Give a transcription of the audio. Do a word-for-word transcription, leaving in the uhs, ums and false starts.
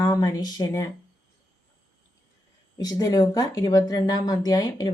ആ മനുഷ്യന്. വിശുദ്ധ ലൂക്ക ഇരുപത്തിരണ്ടാം അധ്യായം.